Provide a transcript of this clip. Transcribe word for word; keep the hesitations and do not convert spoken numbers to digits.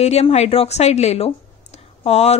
Barium hydroxide ले लो और।